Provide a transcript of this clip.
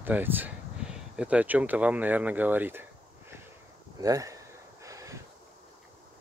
Это о чем-то вам, наверное, говорит. Да?